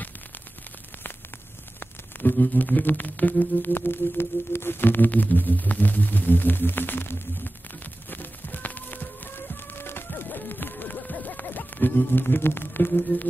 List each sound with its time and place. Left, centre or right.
1.8 s music: left